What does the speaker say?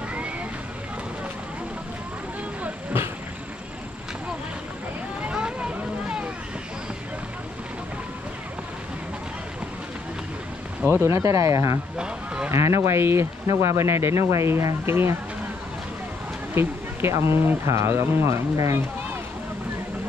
Ủa tụi nó tới đây rồi hả? À nó quay, nó qua bên đây để nó quay cái ông thợ, ông ngồi ông đang.